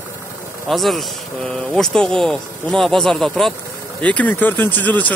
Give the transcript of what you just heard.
Азыр Оштогу унаа базарда турат. 2004 жылы.